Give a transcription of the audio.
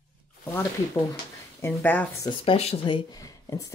A lot of people in baths especially, instead